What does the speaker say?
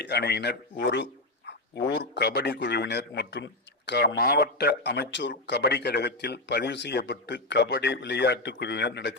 அணியினர், ஒரு ஊர் கபடி குழுவினர் மற்றும் மாவட்ட அமைச்சூர் கபடி கழகத்தில் பதிவு செய்யப்பட்டு கபடி விளையாட்டு குழுவினர் நடத்தி.